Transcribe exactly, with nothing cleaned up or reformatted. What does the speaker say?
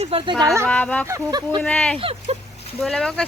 बाबा, खूप ऊन आहे. बोला बघ.